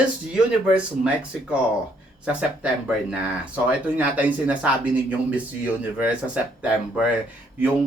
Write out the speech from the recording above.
Miss Universe Mexico sa September na. So, ito yata yung sinasabi ninyong Miss Universe sa September. Yung